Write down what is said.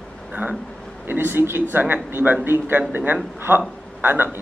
Ini sikit sangat dibandingkan dengan hak anak.